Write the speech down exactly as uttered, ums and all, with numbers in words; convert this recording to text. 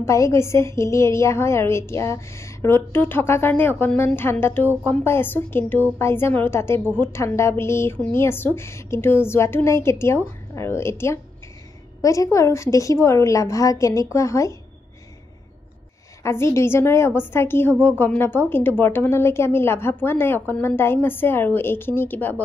পায়ে গৈছে, হিলি এৰিয়া হয়। আৰু এতিয়া ৰ'দটো থকাৰ কাৰণে অকণমান ঠাণ্ডাটো কম পাই আছোঁ, কিন্তু পাই যাম আৰু তাতে বহুত ঠাণ্ডা বুলি শুনি আছোঁ, কিন্তু যোৱাটো নাই কেতিয়াও। আৰু এতিয়া গৈ থাকোঁ আৰু দেখিব আৰু লাভা কেনেকুৱা হয়। আজি দুইজনৰে অৱস্থা কি হ'ব গম নাপাওঁ, কিন্তু বৰ্তমানলৈকে আমি লাভা পোৱা নাই, অকণমান টাইম আছে। আৰু এইখিনি কিবা।